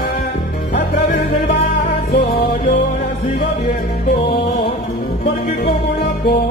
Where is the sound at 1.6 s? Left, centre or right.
Left.